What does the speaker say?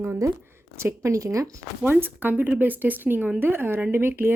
வந்து செக் பண்ணிக்கோங்க. Once computer based test நீங்கள் வந்து ரெண்டுமே கிளியர்.